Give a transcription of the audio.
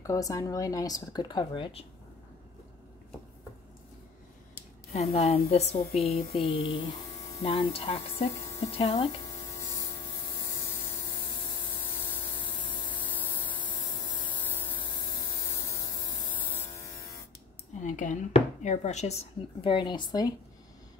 Goes on really nice with good coverage. And then this will be the non-toxic metallic. And again, airbrushes very nicely.